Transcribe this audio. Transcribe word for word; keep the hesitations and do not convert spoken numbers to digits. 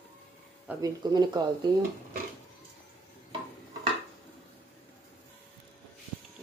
अब इनको मैं निकालती हूँ।